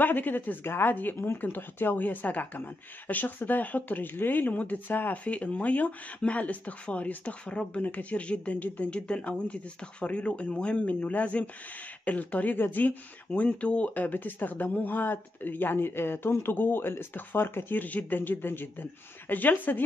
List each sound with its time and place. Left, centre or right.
0.0 s speech: left
0.7 s speech: left
5.2 s speech: left